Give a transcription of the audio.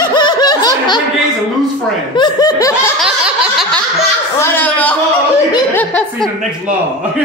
Win games and lose friends. Whatever. See you in the next vlog.